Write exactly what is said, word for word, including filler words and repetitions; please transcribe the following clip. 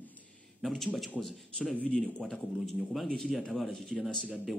Na buli kimu bakikoze. So na vidiyo eno ekwatako bulungi nnyo, kubanga ekiri atabaala kikiri n'asigaddewo.